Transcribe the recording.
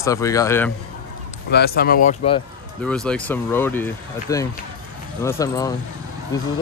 Stuff we got here. Last time I walked by, there was like some roti, I think, unless I'm wrong. This is